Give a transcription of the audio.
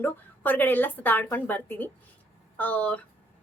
ಹೊರಗಡೆ ಎಲ್ಲ ಸುತ್ತಾಡ್ಕೊಂಡು ಬರ್ತೀನಿ.